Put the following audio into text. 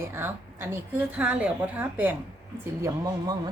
เอาอันนี้คือทาแล้วบ่ทาแป้งมันสิเหลี่ยมม่องๆ